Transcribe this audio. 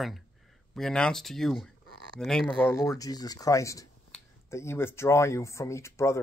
We announce to you, in the name of our Lord Jesus Christ, that ye withdraw you from each brother.